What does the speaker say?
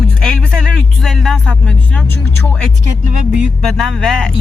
Ucuz. Elbiseleri 350'den satmayı düşünüyorum. Çünkü çoğu etiketli ve büyük beden ve